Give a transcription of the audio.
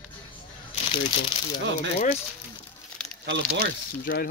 Very cool. You got Helleborus. Helleborus. Some dried.